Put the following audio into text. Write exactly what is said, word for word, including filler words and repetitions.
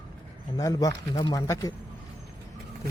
എന്നാൽ ബാ, എന്നാ മണ്ടയ്ക്ക്.